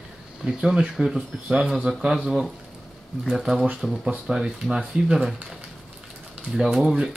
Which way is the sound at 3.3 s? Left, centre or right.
Centre.